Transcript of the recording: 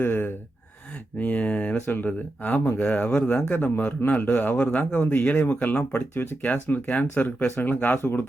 நீங்கள் என்ன சொல்கிறது? ஆமாங்க, அவர் தாங்க நம்ம ரொனால்டோ. அவர் தாங்க வந்து ஏழை மக்கள்லாம் படித்து வச்சு கேன்சருக்கு பேஷண்ட்லாம் காசு கொடுத்து.